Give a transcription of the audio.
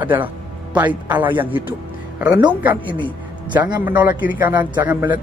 Adalah bait Allah yang hidup. Renungkan ini, jangan menoleh kiri kanan, jangan melihat.